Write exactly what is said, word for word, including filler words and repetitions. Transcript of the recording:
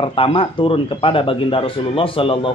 Pertama turun kepada baginda Rasulullah Shallallahu.